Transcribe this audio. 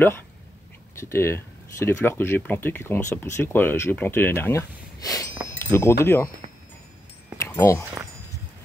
C'est des fleurs que j'ai plantées qui commencent à pousser, quoi. J'ai planté l'année dernière. Le gros délire, hein. Bon.